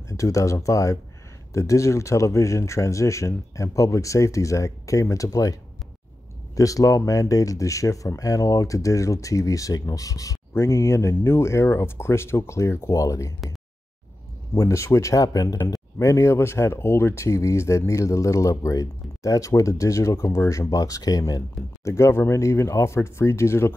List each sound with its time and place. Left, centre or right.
0.1 s speech: left
10.5 s speech: left
14.5 s speech: left
21.8 s speech: left